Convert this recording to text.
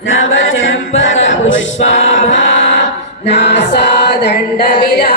నవచంపక పుష్పాభా నాసాదండ.